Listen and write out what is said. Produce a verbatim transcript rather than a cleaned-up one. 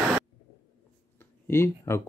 И